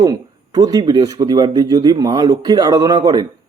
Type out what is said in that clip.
এবং প্রতি বৃহস্পতিবার দিন যদি মা লক্ষ্মীর আরাধনা করেন।